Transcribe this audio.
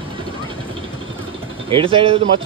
ఎటు సైడ్ అయితే మస్తు.